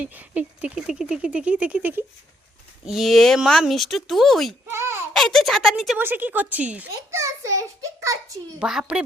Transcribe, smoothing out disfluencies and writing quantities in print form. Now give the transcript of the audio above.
এই দেখি দেখি দেখি দেখি দেখি দেখি। ইয়ে মা মিষ্টু তুই? এই তুই ছাতার নিচে বসে কি করছিস? এই তো স্টিক খাচ্ছি। বাপরে।